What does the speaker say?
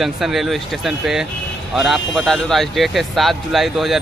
Junction railway station पे। और आपको बता दूं तो आज डेट है 7 जुलाई।